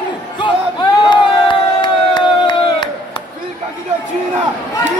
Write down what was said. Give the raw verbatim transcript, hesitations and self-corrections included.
Sobe! Fica a guilhotina!